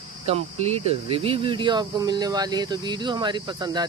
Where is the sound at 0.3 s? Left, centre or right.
Right.